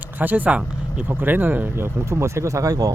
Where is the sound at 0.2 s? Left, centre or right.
Right.